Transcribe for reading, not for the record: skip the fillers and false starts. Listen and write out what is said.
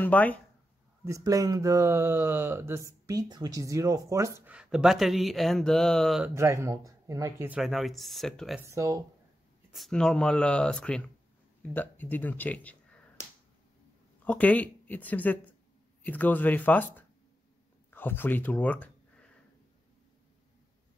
By displaying the speed, which is 0 of course, the battery and the drive mode. In my case right now it's set to S, so it's normal screen. It didn't change. Okay, it seems that it goes very fast. Hopefully it will work.